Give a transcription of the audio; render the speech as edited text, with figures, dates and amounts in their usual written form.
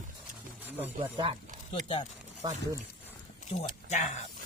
ต้องจวดจ้าน จวดจัด ฟาดบึ้ม จวดจ้าด